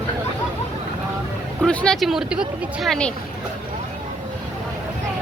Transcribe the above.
कृष्णाची मूर्ती बघ किती छान आहे.